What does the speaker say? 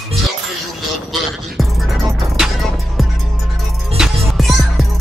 Tell me you love me.